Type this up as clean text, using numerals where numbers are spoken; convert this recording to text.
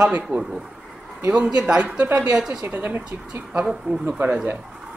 করব এবং যে দায়িত্বটা দেওয়া আছে সেটা যেন ঠিকভাবে পূর্ণ করা যায়।